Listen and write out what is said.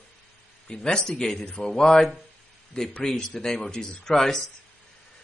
investigated for why they preached the name of Jesus Christ.